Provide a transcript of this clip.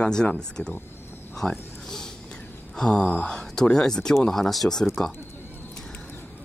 感じなんですけど、はい。はあ、とりあえず今日の話をするか。